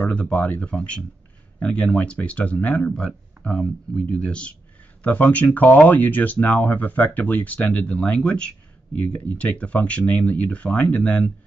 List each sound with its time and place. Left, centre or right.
0.0 s speech: centre